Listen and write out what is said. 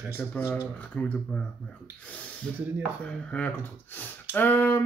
Ik heb geknoeid op... Nee, goed. Moeten we dit niet even... Ja, komt goed.